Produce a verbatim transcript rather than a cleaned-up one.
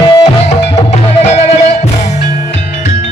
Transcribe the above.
(no speech)